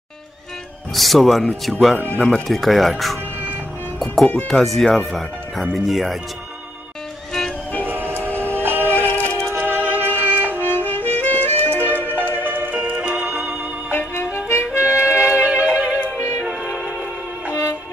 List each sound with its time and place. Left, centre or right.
0.9 s speech: centre
2.0 s speech: left
2.4 s speech: centre
4.0 s music: centre
4.5 s speech: centre
7.8 s train: right
8.5 s music: right
9.1 s music: left
9.7 s music: right
10.6 s music: left
11.8 s music: right; by 13.4 s centre
13.9 s music: left
15.0 s music: right
16.3 s music: centre